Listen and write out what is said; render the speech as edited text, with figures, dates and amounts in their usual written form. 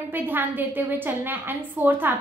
पे ध्यान देते हुए चलना है। And fourth.